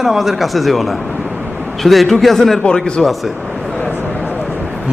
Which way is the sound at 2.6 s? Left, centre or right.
Centre.